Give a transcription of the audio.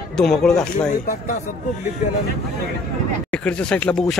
धुमाकूळ घातला आहे. इकडच्या साईडला बघू.